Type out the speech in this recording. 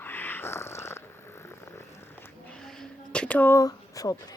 Kito sobre.